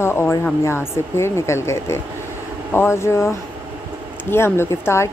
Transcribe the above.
और हम यहाँ से फिर निकल गए थे। और ये हम लोग इफ्तार।